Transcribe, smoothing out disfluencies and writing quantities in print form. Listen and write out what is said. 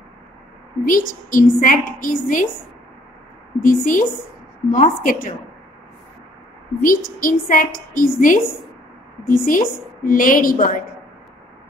Which insect is this? This is mosquito. Which insect is this? This is ladybird.